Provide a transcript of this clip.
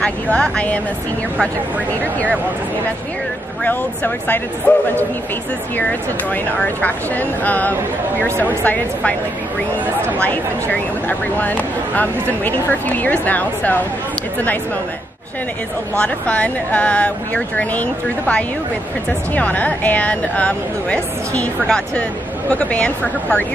Aguila. I am a senior project coordinator here at Walt Disney Imagineering. We're thrilled, so excited to see a bunch of new faces here to join our attraction. We are so excited to finally be bringing this to life and sharing it with everyone who's been waiting for a few years now, so it's a nice moment. Is a lot of fun. We are journeying through the bayou with Princess Tiana and Louis. He forgot to book a band for her party.